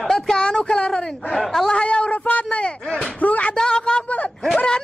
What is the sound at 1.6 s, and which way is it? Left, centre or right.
Speech, left.